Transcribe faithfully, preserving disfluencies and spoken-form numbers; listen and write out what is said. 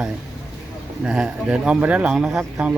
นะฮะเดินอ้อมไปด้านหลังนะครับทาง